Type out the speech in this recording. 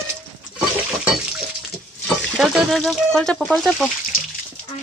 দাও দাও দাও দাও, কল চাপো, কল চাপো।